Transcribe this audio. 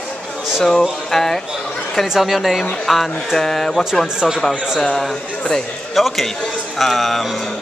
So, can you tell me your name and what you want to talk about today? Okay.